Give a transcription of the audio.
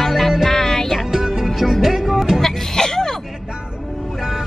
La playa.